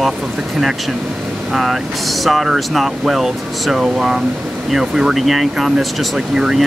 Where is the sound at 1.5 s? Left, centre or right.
Centre.